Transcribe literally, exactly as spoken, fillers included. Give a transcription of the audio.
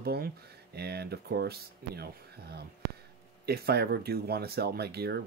And of course, you know, um, if I ever do want to sell my gear,